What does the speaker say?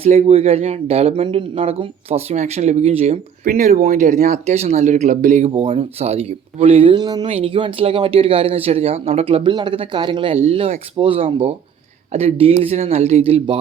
ലേക്ക് പോയി കഴിഞ്ഞാൽ ഡെവലപ്മെൻറ്റും നടക്കും, ഫസ്റ്റ് ആക്ഷൻ ലഭിക്കുകയും ചെയ്യും. പിന്നെ ഒരു പോയിന്റ് കഴിഞ്ഞാൽ അത്യാവശ്യം നല്ലൊരു ക്ലബ്ബിലേക്ക് പോകാനും സാധിക്കും. അപ്പോൾ ഇതിൽ നിന്നും എനിക്ക് മനസ്സിലാക്കാൻ പറ്റിയ ഒരു കാര്യം എന്ന് വെച്ച് കഴിഞ്ഞാൽ, നമ്മുടെ ക്ലബ്ബിൽ നടക്കുന്ന കാര്യങ്ങളെല്ലാം എക്സ്പോസ് ആകുമ്പോൾ അത് ഡീൽസിനെ നല്ല രീതിയിൽ.